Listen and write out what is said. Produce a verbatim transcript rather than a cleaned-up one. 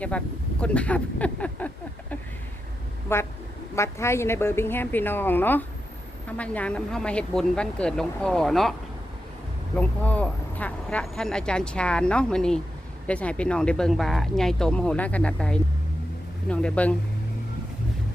อย่าวัดคนบาป วัดวัดไทยอยู่ในเบอร์บิงแฮมพี่น้องเนาะ เฮามายางน้ำเฮามาเฮ็ดบุญวันเกิดหลวงพ่อเนาะ หลวงพ่อพระพระท่านอาจารย์ชาญเนาะมื้อนี้เดี๋ยวจะให้พี่น้องได้เบิ่งว่าใหญ่โตมโหฬารขนาดใด พี่น้องได้เบิ่ง